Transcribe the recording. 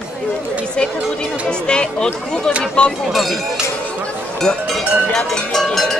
И всека година да сте от хубави по-хубави. Заповядай, Мики.